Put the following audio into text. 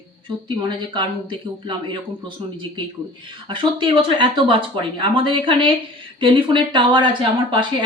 সত্যি মনে হয় যে কার মুখ দেখে উঠলাম, এরকম প্রশ্ন নিজেকেই করি। আর সত্যি এবছর এত বাজ পড়েনি। আমাদের এখানে টেলিফোনের টাওয়ার আছে, আমার পাশে।